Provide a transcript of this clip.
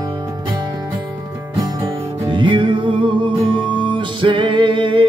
You say.